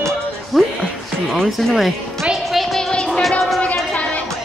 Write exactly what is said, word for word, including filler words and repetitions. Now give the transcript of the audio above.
Ooh, I'm always in the way. Wait, wait, wait, wait, start over, we gotta time it.